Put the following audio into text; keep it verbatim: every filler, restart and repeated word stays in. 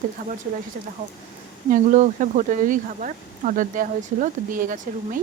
খাবার চলে এসেছে দেখো, এগুলো সব হোটেলেরই খাবার অর্ডার দেওয়া হয়েছিল, তো দিয়ে গেছে রুমেই।